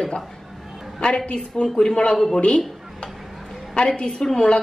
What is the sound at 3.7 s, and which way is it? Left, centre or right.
Speech, left.